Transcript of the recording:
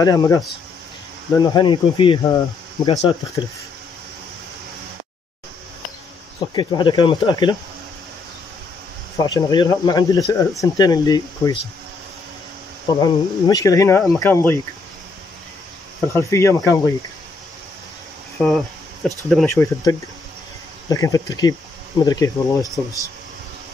عليها مقاس، لأنه أحيانا يكون فيها مقاسات تختلف. فكيت واحدة كانت متآكلة، فعشان أغيرها ما عندي إلا ثنتين اللي كويسة. طبعا المشكلة هنا المكان ضيق، في الخلفية مكان ضيق، فاستخدمنا شوية الدق، لكن في التركيب ما أدري كيف والله يستر بس.